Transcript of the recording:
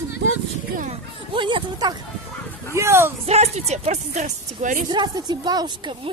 Бабушка. О, нет, вот так. Здравствуйте, просто здравствуйте, говори. Здравствуйте, бабушка. Мы